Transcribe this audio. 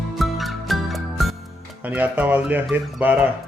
आणि आता वाजले आहेत 12.